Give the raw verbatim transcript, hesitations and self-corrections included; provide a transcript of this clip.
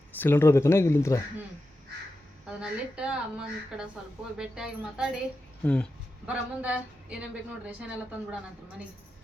Cylinder ಬೇಕನ ಇಲ್ಲಿಂತ್ರ? ಹ್ಮ್, ಅದನ್ನ ಅಲ್ಲಿಟ್ಟ ಅಮ್ಮನ ಕಡೆ ಸ್ವಲ್ಪ ಹೋಗಿ ಭೇಟಿಯಾಗಿ ಮಾತಾಡಿ ಹ್ಞೂ ಬರ ಮುಂದ ಏನೇನ್ ಬೇಕು ನೋಡ್ರಿ, ರೇಷನ್ ಎಲ್ಲ ತಂದ್ಬಿಡೋಣ ಅಂತ ಮನೆಗೆ.